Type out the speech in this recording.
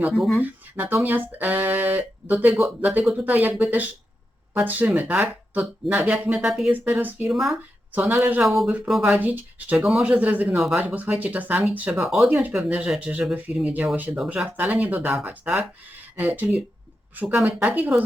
Natomiast dlatego tutaj jakby też patrzymy, tak, to w jakim etapie jest teraz firma, co należałoby wprowadzić, z czego może zrezygnować, bo słuchajcie, czasami trzeba odjąć pewne rzeczy, żeby w firmie działo się dobrze, a wcale nie dodawać, tak? Czyli szukamy takich